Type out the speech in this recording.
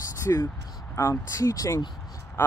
To teaching.